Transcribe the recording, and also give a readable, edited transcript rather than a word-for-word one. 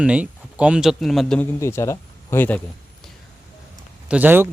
নেই, খুব কম যত্নের মাধ্যমে কিন্তু এই চারা হয়ে থাকে। তো যাই হোক।